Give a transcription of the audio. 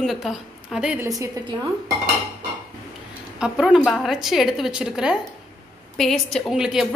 முருங்கைக்காய் அதை இதில் சேர்த்துக்கலாம். அப்புறம் நம்ம அரைச்சி எடுத்து வச்சுருக்கிற பேஸ்ட், உங்களுக்கு எவ்வளோ